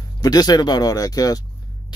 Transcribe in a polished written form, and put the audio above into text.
But this ain't about all that, cuz.